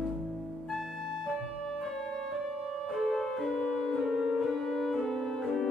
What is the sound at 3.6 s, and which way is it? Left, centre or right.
Music, left.